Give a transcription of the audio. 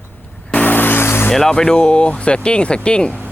เดี๋ยวเราไปดูเสือกิ้งเสือกิ้ง